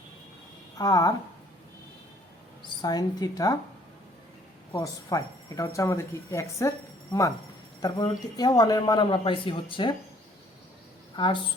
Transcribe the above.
R sine theta cos phi। এটা হচ্ছে আমাদের কি এক্স এর মান। তারপর হচ্ছে এ ওয়ানের মান আমরা পাইছি হচ্ছে আর।